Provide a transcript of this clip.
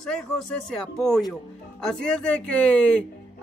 Consejos, ese apoyo. Así es de que.